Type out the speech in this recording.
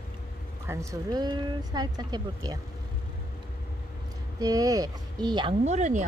관수를 살짝 해볼게요. 네, 이 약물은요.